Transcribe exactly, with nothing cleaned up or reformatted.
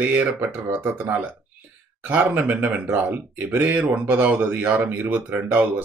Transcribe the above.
விலையேறப்பெற்ற ரத்தத்தினால. காரணம் என்னவென்றால், எபிரேயர் ஒன்பதாவது அதிகாரம் இருபத்தி ரெண்டாவது.